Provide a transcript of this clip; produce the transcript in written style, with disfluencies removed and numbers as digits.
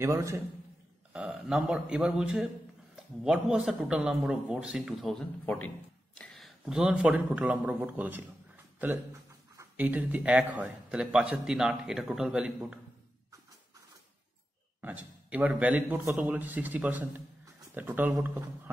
এবার হচ্ছে নাম্বার, এবার বলছে what was the total number of votes in 2014? 2014 total number of vote কত ছিল? তাহলে এইটা যদি এক হয়, তাহলে 5 আর 3 8, এটা total valid vote. আচ্ছা, এবার ভ্যালিড ভোট কত বলেছে? 60%। তা টোটাল ভোট কত?